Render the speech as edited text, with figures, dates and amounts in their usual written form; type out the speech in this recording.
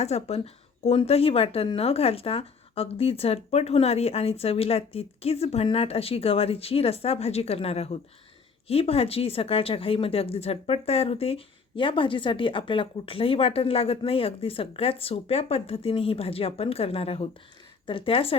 आज आपण कोणतंही वाटण न घालता अगदी झटपट होणारी आणि चवीला तितकीच भन्नाट अशी गवारीची रस्सा भाजी करणार आहोत. ही भाजी सकाळच्या घाईमध्ये अगदी झटपट तयार होते. या भाजीसाठी आपल्याला कुठलंही वाटण लागत नाही. अगदी सगळ्यात सोप्या पद्धतीने ही भाजी आपण करणार आहोत. तर त्यासाठी